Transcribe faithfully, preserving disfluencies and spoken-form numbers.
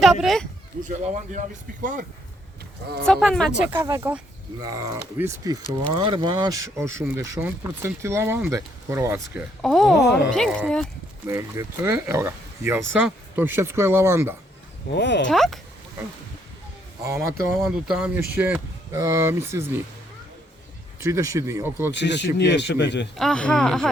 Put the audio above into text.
Dobry. Duże lawandy na wyspie Hvar. Co pan ma ciekawego? Na wyspie Hvar masz osiemdziesiąt procent lawandy chorwackie. O, ale pięknie. Ne, gdzie to je? Evo ga, Jelsa, to wszystko je lavanda. O, Tak? A máte lavandu tam jeszcze e, miesiąc dni. trzydzieści dni, około trzydzieści dni jeszcze będzie. Aha, aha.